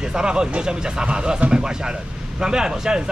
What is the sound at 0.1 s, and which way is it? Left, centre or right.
Speech, right.